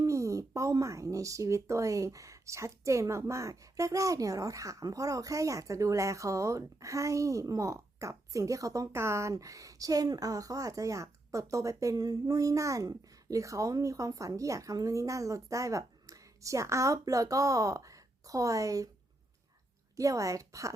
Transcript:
มีเป้าหมายในชีวิตตัวเองชัดเจนมากๆ แรกๆเนี่ยเราถามเพราะเราแค่อยากจะดูแลเขาให้เหมาะกับสิ่งที่เขาต้องการ เช่นเขาอาจจะอยากเติบโตไปเป็นนู่นนี่นั่น หรือเขามีความฝันที่อยากทำนู่นนี่นั่น เราจะได้แบบ cheer up แล้วก็คอย เรียกว่า